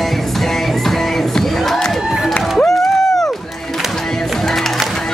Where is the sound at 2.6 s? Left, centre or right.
Centre.